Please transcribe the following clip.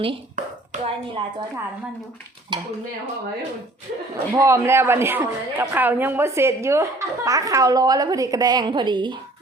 นี่ จอยนี่ล่ะจอยถ่าน้ำมันอยู่ คุณแม่พ่อไว้คุณ พร้อมแล้วบัดนี้ กับข้าวยังบ่เสร็จอยู่ปลาข้าวรอแล้วพอดีกระแดงพอดี